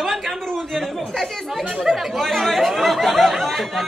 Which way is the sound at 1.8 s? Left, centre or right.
Centre.